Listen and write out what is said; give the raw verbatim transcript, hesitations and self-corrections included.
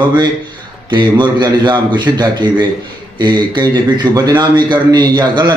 होवे ते मुल्क दा निज़ाम को सिद्धा थीवे। ए कहीं दे पिछू बदनामी करनी या गलत।